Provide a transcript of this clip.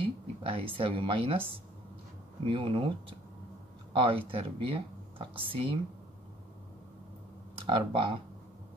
يبقى هيساوي minus mu naught I تربيع تقسيم 4.